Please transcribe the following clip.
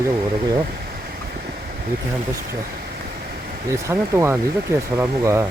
그러고요. 이렇게 한번 보십시오. 이 4년 동안 이렇게 소나무가